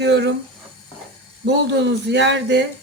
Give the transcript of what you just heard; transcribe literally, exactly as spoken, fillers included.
Diyorum. Bulduğunuz yerde.